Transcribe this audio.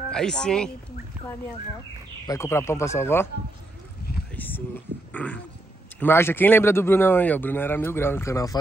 Aí sim, hein? Pra minha avó. Vai comprar pão pra sua avó? Aí sim. Marcha, quem lembra do Brunão aí? O Brunão era mil grau no canal.